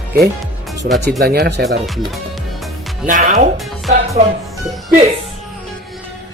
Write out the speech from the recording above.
Oke, surat cintanya saya taruh dulu. Now, start from the base.